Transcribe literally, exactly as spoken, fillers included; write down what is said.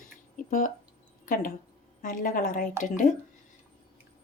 ഇപ്പോൾ കണ്ടോ, നല്ല കളറായിട്ടുണ്ട്.